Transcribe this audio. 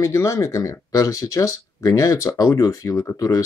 Динамиками даже сейчас гоняются аудиофилы, которые